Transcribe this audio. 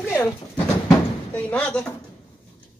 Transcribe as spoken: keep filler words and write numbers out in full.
Mesmo. Tem nada.